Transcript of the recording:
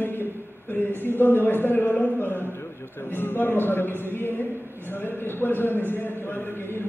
Hay que predecir dónde va a estar el balón para anticiparnos a lo que se viene y saber cuáles son las necesidades que va a requerir.